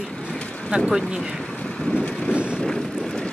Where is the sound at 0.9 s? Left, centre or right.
Centre.